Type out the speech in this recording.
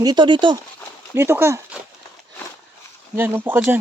Dito, dito. Dito ka. Diyan, upo ka dyan.